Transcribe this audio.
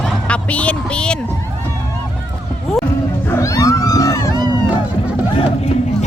เอาปีนปีน